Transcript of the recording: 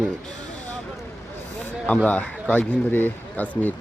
আমরা কয়েকদিন ধরে কাশ্মীর।